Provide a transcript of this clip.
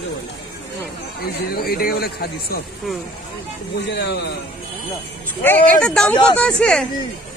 এই যেরকম এটাকে বলে খাদি সব। বুঝে না। এটার দাম কত আছে?